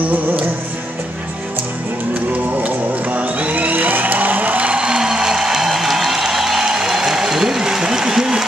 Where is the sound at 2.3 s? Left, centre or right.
Right.